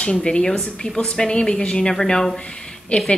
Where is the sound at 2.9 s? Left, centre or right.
Left.